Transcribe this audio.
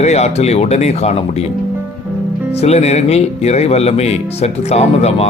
இறை ஆற்றலை உடனே காண முடியும். சில நேரங்களில் இறை வல்லமை சற்று தாமதமாக.